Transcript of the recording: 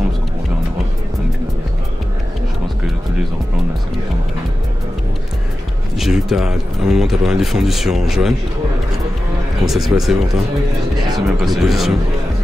Parce qu'on revient en Europe. Donc je pense que tous les Européens, on est assez contents de revenir. J'ai vu que à un moment, tu as pas mal défendu sur Johan. Comment ça s'est passé pour toi? Ça s'est bien passé. Position.